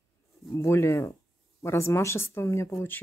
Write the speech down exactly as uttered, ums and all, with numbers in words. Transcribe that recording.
Более размашисто у меня получилось.